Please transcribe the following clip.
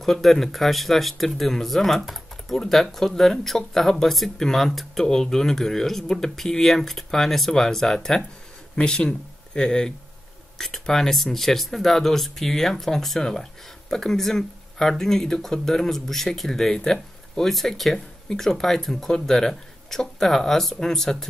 Kodlarını karşılaştırdığımız zaman burada kodların çok daha basit bir mantıkta olduğunu görüyoruz. Burada PWM kütüphanesi var zaten. Machine kütüphanesinin içerisinde, daha doğrusu PWM fonksiyonu var. Bakın, bizim Arduino IDE kodlarımız bu şekildeydi. Oysa ki MicroPython kodları çok daha az, 10 satır.